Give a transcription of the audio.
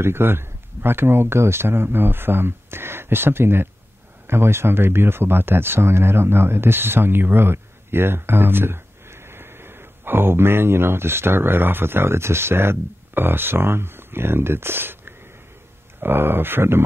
Pretty good. Rock and Roll Ghost. I don't know if there's something that I've always found very beautiful about that song, and I don't know, this is a song you wrote. Yeah. Oh man, you know, to start right off with that, it's a sad song, and it's a friend of mine.